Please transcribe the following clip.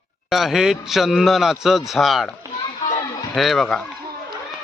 आहे चंदनाचं झाड, हे बघा.